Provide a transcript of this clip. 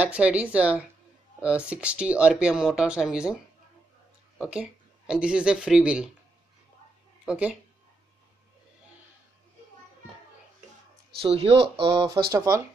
Back side is 60 RPM motors I'm using. Okay, and this is a freewheel. Okay, so here first of all